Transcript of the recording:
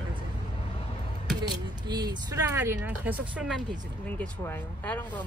근데 이 술항아리는 계속 술만 빚는 게 좋아요. 다른 거.